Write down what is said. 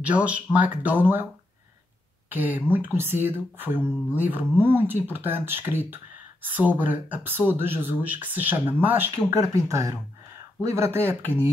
Josh McDowell, que é muito conhecido, que foi um livro muito importante escrito sobre a pessoa de Jesus, que se chama Mais que um Carpinteiro. O livro até é pequenino.